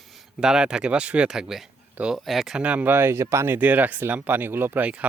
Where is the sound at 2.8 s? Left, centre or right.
Right.